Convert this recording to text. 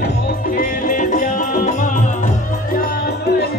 खेले श्यामा।